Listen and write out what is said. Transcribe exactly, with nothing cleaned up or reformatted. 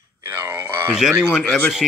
You know, uh, Has anyone ever seen